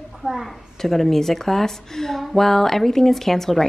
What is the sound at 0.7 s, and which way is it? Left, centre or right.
Speech, centre.